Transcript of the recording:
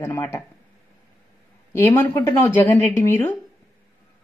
అనమాట. ఏమనుకుంటున్నావు జగన్ రెడ్డి మీరు?